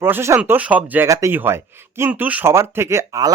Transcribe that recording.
Procession তো সব জায়গাতেই হয়, কিন্তু সবার থেকে আলাদা।